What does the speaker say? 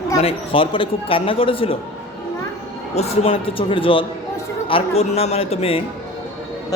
মানে হওয়ার পরে খুব কান্না করেছিল? না। অশ্রু মানে তো চোখের জল, আর কন্যা মানে তো মেয়ে।